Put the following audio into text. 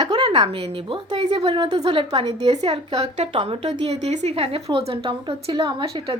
করে নামিয়ে নিব। তো এই যে পরিমাণ মতো ঝোলের পানি দিয়েছি আর কয়েকটা টমেটো দিয়ে দিয়েছি। এখানে ফ্রোজেন টমেটো ছিল আমার, সেটা।